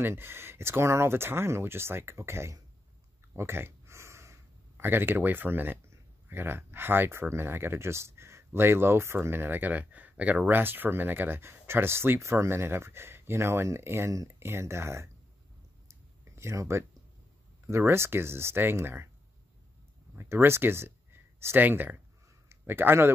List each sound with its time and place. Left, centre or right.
0.0 s speech: right
3.3 s a sound: right
6.2 s speech: right
16.3 s speech: right
20.2 s a man's voice: right